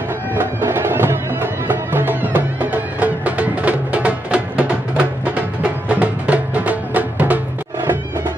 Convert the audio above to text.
(no speech)